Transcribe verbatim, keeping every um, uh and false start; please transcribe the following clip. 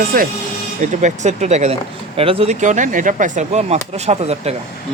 আছে? এটা ব্যাক সাইডটা দেখা দেন। এটা যদি কেউ নেন, এটা প্রাইস রাখবো মাত্র সাত হাজার টাকা।